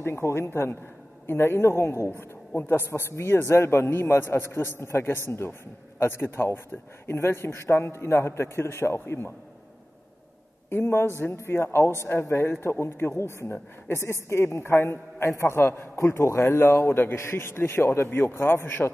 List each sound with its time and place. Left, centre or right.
0.0 s a man's voice: left
2.1 s speech: left
3.2 s a man's voice: left
10.7 s a man's voice: left